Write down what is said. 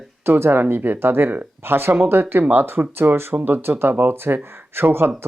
তো যারা নিবে তাদের ভাষার মধ্যে একটি মাধুর্য, সৌন্দর্যতা বা হচ্ছে সৌহার্দ্য।